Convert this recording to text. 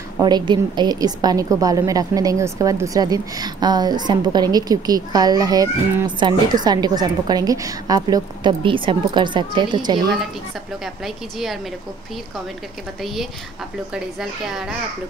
और एक दिन इस पानी को बालों में रखने देंगे, उसके बाद दूसरा दिन शैम्पू करेंगे, क्योंकि कल है संडे, तो संडे को शैम्पू करेंगे। आप लोग तब भी शैम्पू कर सकते हैं। तो चलिए ये वाला टिप्स आप लोग अप्लाई कीजिए और मेरे को फिर कमेंट करके बताइए आप लोग का रिजल्ट क्या आ रहा है। आप लोग।